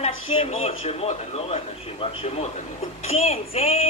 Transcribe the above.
אנשים. שמות, שמות, אני לא רואה אנשים, רק שמות אני רואה. כן, זה.